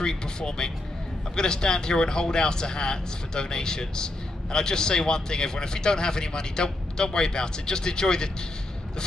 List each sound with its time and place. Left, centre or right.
0.0 s speech: centre